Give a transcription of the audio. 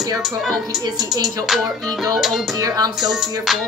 Scarecrow, oh, he is he angel or ego? Oh dear, I'm so fearful.